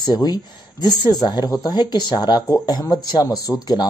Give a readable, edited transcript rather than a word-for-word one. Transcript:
से हुई, जिससे जाहिर होता है कि शाहरा को अहमद शाह मसूद के नाम।